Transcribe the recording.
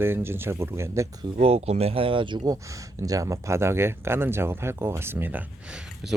되는지는 잘 모르겠는데 그거 구매해 가지고 이제 아마 바닥에 까는 작업 할 것 같습니다. 그래서.